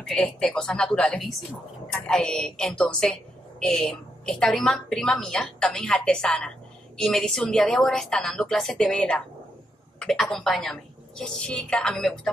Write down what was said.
Cosas naturales. Buenísimo. Entonces, esta prima mía también es artesana. Y me dice, un día Débora está dando clases de vela. Acompáñame. Qué chica, a mí me gusta.